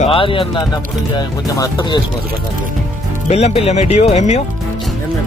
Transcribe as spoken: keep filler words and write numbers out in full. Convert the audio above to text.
భార్య అన్న అన్నప్పుడు ఇక కొంచెం అర్థం చేసుకోండి కొంచెం. Bellampalli MDO MEO.